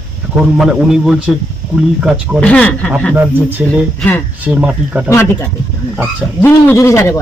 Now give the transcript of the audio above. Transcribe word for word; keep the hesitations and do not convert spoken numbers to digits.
এখন মানে উনি বলছে কুলি কাজ করে, হ্যাঁ, হ্যাঁ, আপনার যে ছেলে হ্যাঁ। সে মাটি কাটা। মাটি কাটে। আচ্ছা। দিন মজুরি যারে বলে।